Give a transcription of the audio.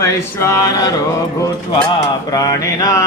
వైశ్వానరో భూత్వా ప్రాణినా.